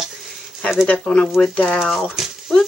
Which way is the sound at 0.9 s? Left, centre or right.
Left.